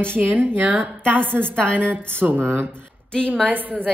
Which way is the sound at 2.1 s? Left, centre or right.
Right.